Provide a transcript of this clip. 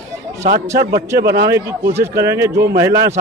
साक्षर बच्चे बनाने की कोशिश करेंगे। जो महिलाएं।